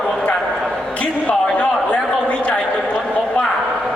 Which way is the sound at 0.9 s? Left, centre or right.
Left.